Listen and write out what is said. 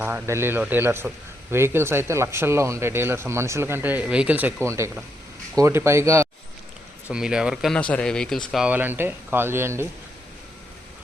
ఢిల్లీలో dealers. Vehicles అయితే లక్షల్లో ఉంటాయి డీలర్స్, మనుషుల కంటే వెహికల్స్ ఎక్కువ ఉంటాయి ఇక్కడ, కోటి పైగా. సో మీరు ఎవరికైనా సరే వెహికల్స్ కావాలంటే కాల్ చేయండి.